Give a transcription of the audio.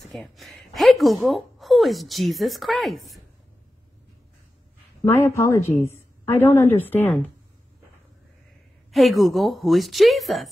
Again. Hey Google, who is Jesus Christ? My apologies. I don't understand. Hey Google, who is Jesus?